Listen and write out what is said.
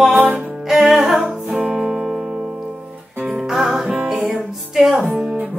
Else. And I am still.